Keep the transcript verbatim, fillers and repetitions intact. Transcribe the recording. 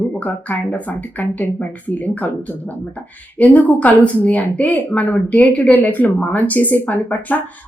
ఒక kind of అంటే contentment feeling కలుగుతుంది అనమాట. ఎందుకు కలుగుతుంది అంటే, మనం day to day లైఫ్లో మనం చేసే పని పట్ల.